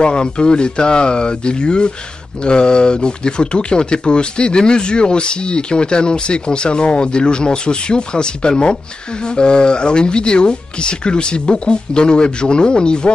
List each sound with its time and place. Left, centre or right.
0.0 s speech: left